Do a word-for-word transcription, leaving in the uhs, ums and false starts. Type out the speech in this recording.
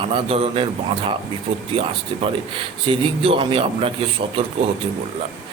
নানা ধরনের বাধা বিপত্তি আসতে পারে, সেদিক দিয়েও আমি আপনাকে সতর্ক হতে বললাম।